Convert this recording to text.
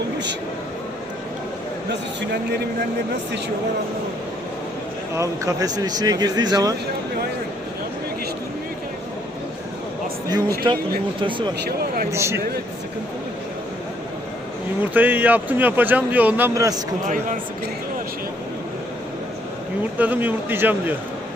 Olmuş. Nasıl sünenleri münenleri nasıl seçiyorlar anlamadım. Abi kafesin içine girdiği zaman Şey yapmıyor, aynen. Yapmıyor ki, hiç durmuyor ki hayvan. Aslında şey gibi, yumurtası var. Bir şey var hayvanda, Dişi. Evet, sıkıntılı. Yumurtayı yaptım yapacağım diyor, ondan biraz sıkıntılı. Hayvan sıkıntı var, şey yapamıyor. Yumurtladım yumurtlayacağım diyor.